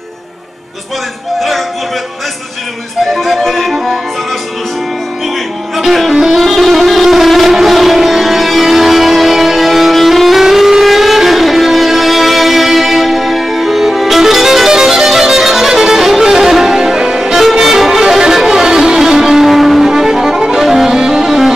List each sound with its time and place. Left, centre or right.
3.2 s music: centre
3.7 s music: centre
5.8 s music: centre
19.9 s violin: centre
20.6 s music: centre